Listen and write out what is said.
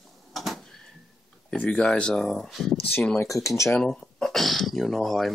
If you guys seen my cooking channel, you know how I